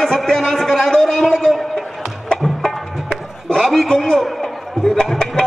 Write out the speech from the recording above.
सत्यानाश करा दो रावण को, भाभी कहूंगो।